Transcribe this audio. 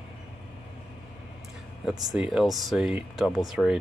That's the LC33.